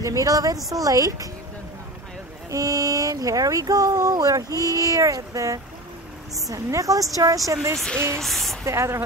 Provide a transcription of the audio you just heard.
In the middle of it is a lake. And here we go. We're here at the St. Nicholas Church, and this is the other.